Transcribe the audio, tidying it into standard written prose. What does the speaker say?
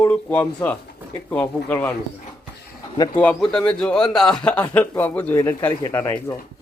થોડું કોમ છે, એક ટોપું કરવાનું છે ને ટોપું તમે જોવો ને, આ ટોપું જોઈને જ ખાલી શેટા નાખી દો.